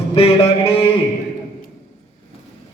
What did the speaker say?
कुस्ती लागली.